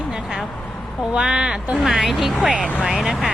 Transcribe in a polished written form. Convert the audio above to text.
นะคะ เพราะว่าต้นไม้ที่แขวนไว้นะคะ